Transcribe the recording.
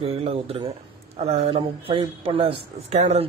அதை கொடுத்துருங்க. அதில் நம்ம ஃபைல் பண்ண ஸ்கேனர்.